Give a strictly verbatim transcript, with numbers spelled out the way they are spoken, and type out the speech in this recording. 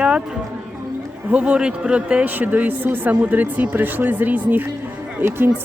Говорить про те, що до Ісуса мудреці прийшли з різних кінців.